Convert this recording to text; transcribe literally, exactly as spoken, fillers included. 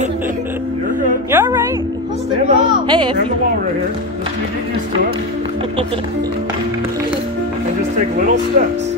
You're good. You're all right. Stand up. Hey, if Grab the wall right here. Just so you get used to it. And just take little steps.